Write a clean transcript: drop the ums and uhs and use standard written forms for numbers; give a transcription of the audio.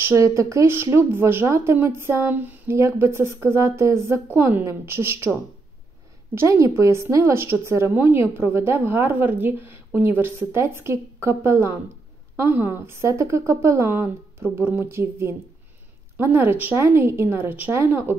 Чи такий шлюб вважатиметься, як би це сказати, законним, чи що? Дженні пояснила, що церемонію проведе в Гарварді університетський капелан. Ага, все-таки капелан, пробурмотів він. А наречений і наречена.